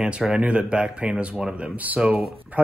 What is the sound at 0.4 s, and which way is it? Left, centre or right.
Speech, right.